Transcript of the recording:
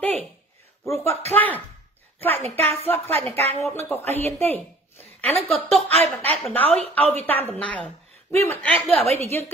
ទេ ព្រោះគាត់ខ្លាចនឹងការស្លាប់ ខ្លាចនឹងការងាប់ហ្នឹង ក៏អត់ហ៊ានទេ។ អាហ្នឹងក៏ទុកឲ្យបណ្ដែតបណ្ដោយឲ្យវាតាមដំណើរ វាមិនអាចដូចអ្វីដែលយើង។